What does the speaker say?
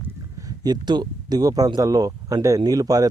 ఎత్తు దిగువ ప్రాంతాల్లో అంటే నీళ్లు పారే.